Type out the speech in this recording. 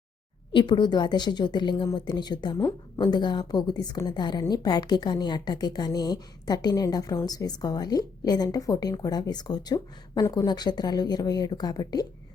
ఇప్పుడు ద్వాదశ జ్యోతిర్లింగం ఒత్తిని చూద్దాము. ముందుగా పోగు తీసుకున్న దారాన్ని ప్యాడ్కి కానీ అట్టాకి కానీ 13.5 రౌండ్స్ వేసుకోవాలి, లేదంటే 14 కూడా వేసుకోవచ్చు. మనకు నక్షత్రాలు 27 కాబట్టి.